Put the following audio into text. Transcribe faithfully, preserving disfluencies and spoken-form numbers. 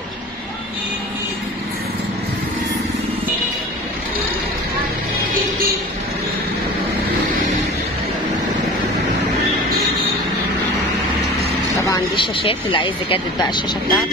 طبعا دي الشاشات اللي عايز يجدد بقى الشاشة بتاعته.